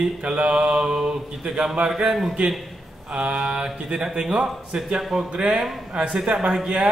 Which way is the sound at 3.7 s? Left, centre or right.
Right.